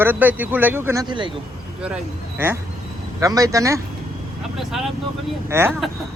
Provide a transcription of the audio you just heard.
ભરતભાઈ, તીખું લાગ્યું કે નથી લાગ્યું? જરાય. હે રમભાઈ, તને? આપણે સારા જ ન કરીએ. હે?